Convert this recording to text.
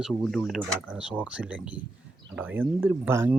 ഷൂവിന്റെ ഉള്ളിലിടാക്കാൻ socks ഇല്ലെങ്കിൽ കണ്ടോ എന്തൊരു ഭംഗി.